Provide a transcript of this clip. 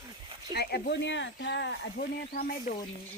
ไอ้พวกเนี้ยถ้าไม่โดน